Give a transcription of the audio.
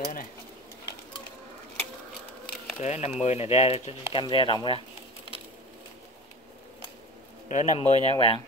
Đế này. Đế 50 này ra, camera rộng ra. Đế 50 nha các bạn.